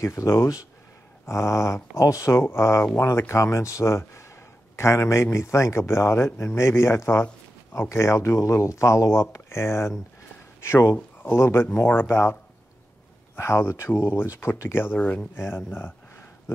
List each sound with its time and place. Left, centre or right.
0.0 s speech: left
2.4 s a man's voice: left
13.4 s a man's voice: left
15.0 s speech: left
15.3 s speech: left